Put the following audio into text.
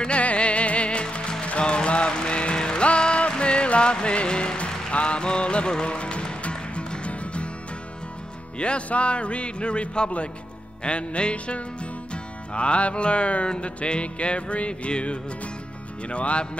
Name. So love me, love me, love me, I'm a liberal. Yes, I read New Republic and Nation. I've learned to take every view. You know, I've